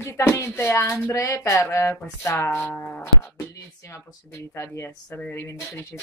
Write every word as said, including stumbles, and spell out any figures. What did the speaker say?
Sentitamente Andre per questa bellissima possibilità di essere rivenditrice.